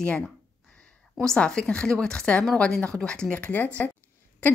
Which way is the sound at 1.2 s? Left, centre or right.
Centre.